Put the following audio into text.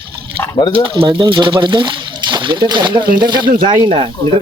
বাড়িতে। বাড়ি দেন, জোরে বাড়ি দেন। নেটের কাছে যাই না।